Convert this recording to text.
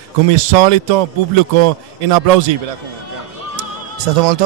Come al solito, pubblico inapplausibile comunque. È stato molto.